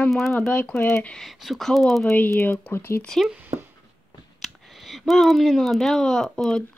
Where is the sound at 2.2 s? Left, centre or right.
Left.